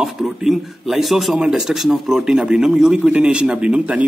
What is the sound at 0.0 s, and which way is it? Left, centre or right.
Speech, centre.